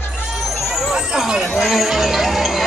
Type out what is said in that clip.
Awe.